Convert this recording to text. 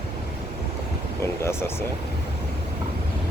ফুল গাছ আছে।